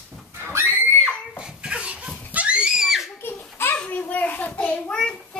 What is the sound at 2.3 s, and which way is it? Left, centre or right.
Screaming, right.